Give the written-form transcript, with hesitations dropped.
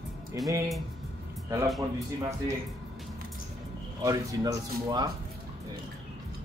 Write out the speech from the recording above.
Ini dalam kondisi masih original semua.